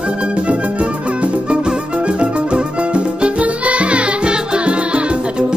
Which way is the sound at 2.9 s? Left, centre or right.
Right.